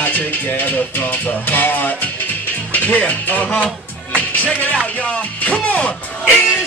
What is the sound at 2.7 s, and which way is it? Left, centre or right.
Speech, left.